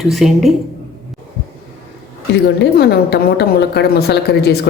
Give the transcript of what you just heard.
చూసేయండి. ఇదిగోండి, మనం టమోటా ములక్కాడ మసాలా కర్రీ చేసుకో.